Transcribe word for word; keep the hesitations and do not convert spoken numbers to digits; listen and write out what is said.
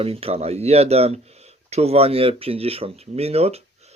Na jeden, czuwanie pięćdziesiąt minut.